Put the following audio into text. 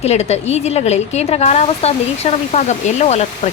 കണക്കിലെടുത്ത് ഈ ജില്ലകളിൽ കേന്ദ്ര കാലാവസ്ഥാ നിരീക്ഷണ വിഭാഗം യെല്ലോ അലർട്ട്.